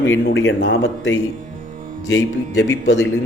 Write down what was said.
என்னுடைய நாமத்தை ஜபிப்பதிலும்.